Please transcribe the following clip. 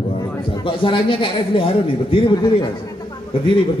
Waalaikumsalam. Kok suaranya kayak Refly Harun nih? Berdiri, berdiri, Mas. Berdiri, berdiri.